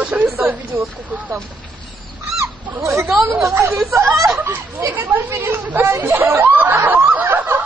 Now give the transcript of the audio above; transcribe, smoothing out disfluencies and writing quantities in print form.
Когда увидела, сколько их там. Нифига он двигается. Все коты перешагали.